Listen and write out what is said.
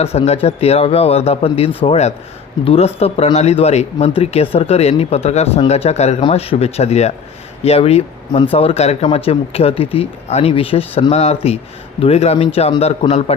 संघाच्या 13व्या वर्धापन दिन सोहळ्यात दूरस्थ प्रणालीद्वारे मंत्री केसरकर यांनी पत्रकार संघाच्या कार्यक्रमात शुभेच्छा दिल्या. यावेळी मंचावर कार्यक्रमाचे मुख्य अतिथी आणि विशेष सन्मानार्थी धुळे ग्रामीणचे आमदार कुणाल पाटील.